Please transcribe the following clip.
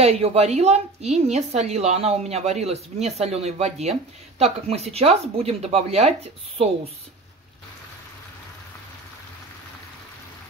Я ее варила и не солила. Она у меня варилась в несоленой воде, так как мы сейчас будем добавлять соус.